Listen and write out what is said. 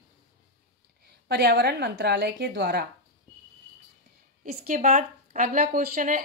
पर्यावरण मंत्रालय के द्वारा। इसके बाद अगला क्वेश्चन है,